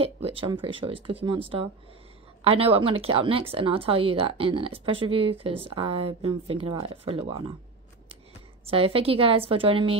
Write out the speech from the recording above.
Which I'm pretty sure is Cookie Monster. I know what I'm going to kit up next, and I'll tell you that in the next press review because I've been thinking about it for a little while now. So thank you guys for joining me.